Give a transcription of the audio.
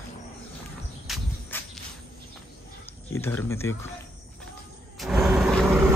इधर में देखो।